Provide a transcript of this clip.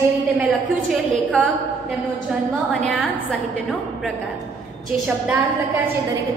જે રીતે મેં લખ્યું છે, લેખક, તેમનો જન્મ અને આ સાહિત્યનો પ્રકાર. જે શબ્દાર્થ લખ્યા છે દરેકે.